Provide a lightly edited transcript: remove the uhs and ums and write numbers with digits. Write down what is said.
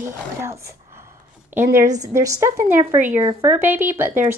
What else? And there's stuff in there for your fur baby, but there's